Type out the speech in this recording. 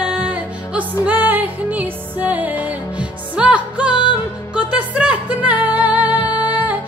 Osmehni se svakom ko te sretne.